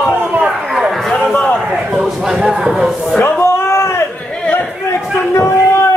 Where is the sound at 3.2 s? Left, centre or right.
Left.